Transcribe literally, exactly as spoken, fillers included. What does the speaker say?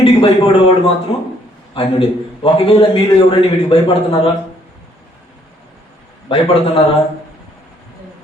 వీటికి భయపడేవాడు మాత్రం అన్యుడే. ఒకవేళ మీరు ఎవరైనా వీటికి భయపడుతున్నారా? భయపడుతున్నారా?